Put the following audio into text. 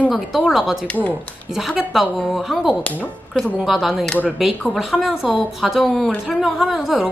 생각이 떠올라가지고 이제 하겠다고 한 거거든요. 그래서 뭔가 나는 이거를 메이크업을 하면서 과정을 설명하면서.